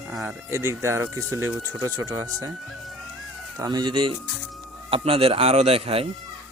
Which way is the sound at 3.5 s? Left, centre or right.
Right.